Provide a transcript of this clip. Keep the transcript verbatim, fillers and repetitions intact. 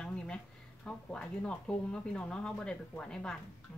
งนี่แหมเฮาขัวอยู่นอกทุ่งเนาะพี่น้องเนาะเฮาบ่ได้ไปขัวในบ้าน